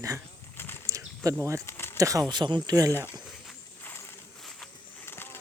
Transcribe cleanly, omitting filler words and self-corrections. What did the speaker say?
นะ เปิดบอกว่าจะเข้า2 เดือนแล้ว